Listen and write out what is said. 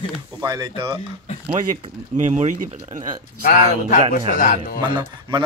ꯎꯄꯥꯏ ꯂꯩꯇꯕ꯫ ꯃꯣꯏꯁꯦ ꯃꯦꯃꯣꯔꯤꯗꯤ ꯐꯖꯅ ꯁꯥꯡꯕꯖꯥꯠꯅꯤ ꯍꯥꯏꯕ ꯃꯣꯏꯁꯦ꯫ ꯃꯅꯝ꯫